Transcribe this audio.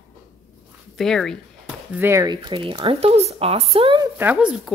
Very, very pretty. Aren't those awesome? That was